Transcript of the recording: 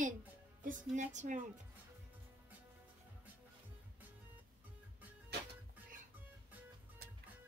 This next round.